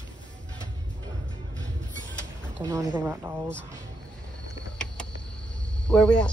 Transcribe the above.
Don't know anything about dolls. Where are we at?